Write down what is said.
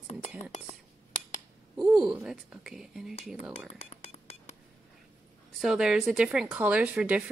It's intense. Ooh, that's okay. Energy lower. So there's a different colors for different.